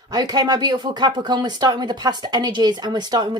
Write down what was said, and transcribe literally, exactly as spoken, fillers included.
Okay, my beautiful Capricorn, we're starting with the past energies and we're starting with